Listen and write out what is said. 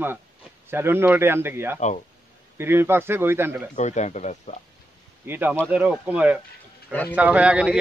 Salon වලට යන්න ගියා. ඔව්. පිරිමි පක්ෂේ ගොවිතැනට බැස්සා. ගොවිතැනට බැස්සා. ඊට අමතරව ඔක්කොම රස්සාව හොයාගෙන.